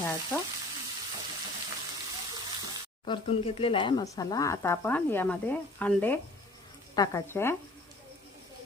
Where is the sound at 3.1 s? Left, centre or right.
Left.